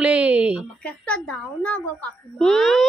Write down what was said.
আমাকে একটা দাও না গো কাকিমা।